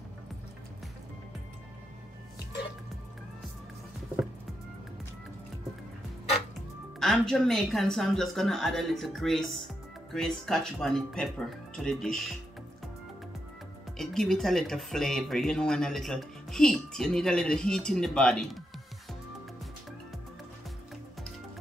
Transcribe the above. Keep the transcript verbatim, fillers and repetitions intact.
I'm Jamaican, so I'm just gonna add a little grace, gray Scotch bonnet pepper to the dish. It give it a little flavor, you know, and a little heat. You need a little heat in the body.